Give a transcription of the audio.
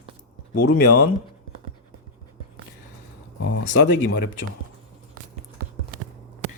모르면 싸대기 마렵죠.